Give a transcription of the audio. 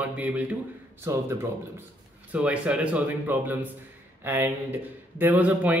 Be able to solve the problems. So I started solving problems, and there was a point.